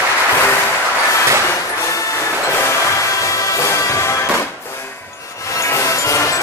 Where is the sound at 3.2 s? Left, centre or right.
Left.